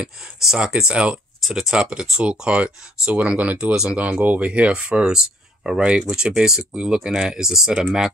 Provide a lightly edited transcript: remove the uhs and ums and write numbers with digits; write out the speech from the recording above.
Sockets out to the top of the tool cart. So what I'm going to do is I'm going to go over here first. All right, what you're basically looking at is a set of